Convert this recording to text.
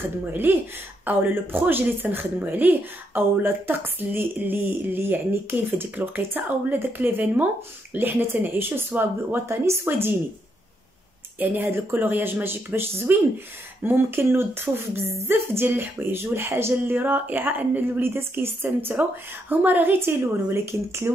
تنخدموا عليه، او le projet اللي تنخدموا عليه، او الطقس اللي يعني كاين في ديك الوقيته، او داك l'événement اللي حنا تنعيشو، سواء وطني سواء ديني. يعني هاد ال coloriage magique باش زوين، ممكن نوظفوه في بزاف ديال الحوايج. والحاجة اللي رائعة ان الوليدات كيستمتعوا، هما راه غير تيلونوا، ولكن.